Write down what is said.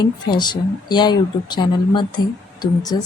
Fashion या YouTube चॅनलमध्ये तुमचं.